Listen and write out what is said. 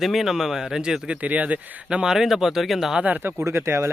எதுவுமே நம்ம ரஞ்சிதத்துக்கு தெரியாது. நம்ம அரவிந்தை பொறுத்த வரைக்கும் அந்த ஆதாரத்தை கொடுக்க தேவையில்ல.